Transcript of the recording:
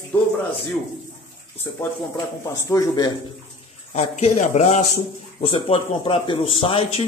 Do Brasil. Você pode comprar com o pastor Gilberto. Aquele abraço. Você pode comprar pelo site.